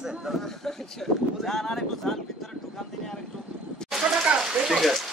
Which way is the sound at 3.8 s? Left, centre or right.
Centre.